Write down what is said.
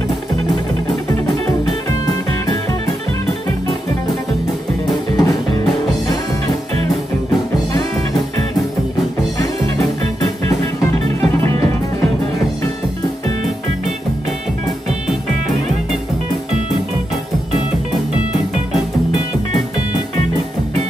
(no speech)